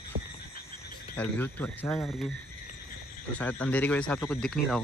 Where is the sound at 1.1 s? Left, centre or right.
Centre.